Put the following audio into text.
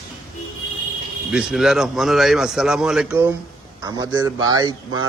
বিসমিল্লাহির রহমানির রহিম। আসসালামু আলাইকুম। আমাদের বাইক মাল।